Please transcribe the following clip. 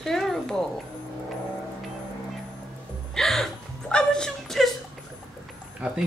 Terrible. Why would you just... I think.